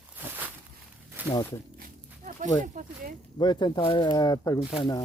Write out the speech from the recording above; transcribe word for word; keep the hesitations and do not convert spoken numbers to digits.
Não, ok. Oi. Ah, pode ser em português. Vou tentar eh, perguntar na.